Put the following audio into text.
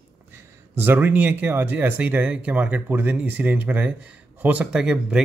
ज़रूरी नहीं है कि आज ऐसा ही रहे कि मार्केट पूरे दिन इसी रेंज में रहे, हो सकता है कि ब्रेक।